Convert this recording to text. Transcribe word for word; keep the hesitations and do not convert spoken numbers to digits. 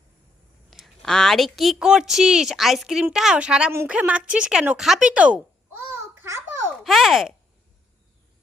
আরে কি করছিস? আইসক্রিমটা সারা মুখে মাখছিস কেন? খাবি তো। ও, খাবো। হ্যাঁ।